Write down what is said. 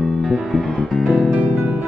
(no speech)